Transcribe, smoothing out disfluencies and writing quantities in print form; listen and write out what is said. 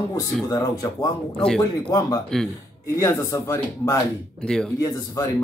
Sikudharau cha kwangu, na ukweli ni kwamba ilianza safari mbali. Ilianza safari.